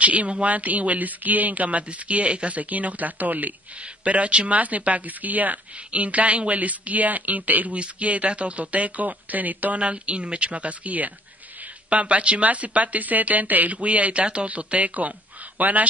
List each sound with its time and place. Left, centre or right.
0.0 s a woman's voice: right
4.0 s speech: right
5.9 s speech: right
9.8 s speech: right
11.9 s speech: right
12.4 s speech: right
14.2 s speech: right
15.0 s speech: right